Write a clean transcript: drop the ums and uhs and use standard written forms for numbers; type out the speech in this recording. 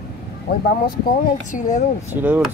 Hoy vamos con el chile dulce. Chile dulce.